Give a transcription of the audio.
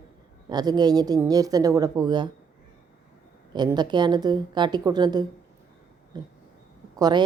അതും കഴിഞ്ഞിട്ട് ഇനിയൊരുത്തന്റെ കൂടെ പോവുക. എന്തൊക്കെയാണിത് കാട്ടിക്കൂട്ടുന്നത്? കുറേ.